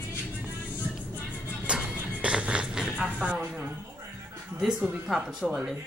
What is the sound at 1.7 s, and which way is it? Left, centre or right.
Music, centre.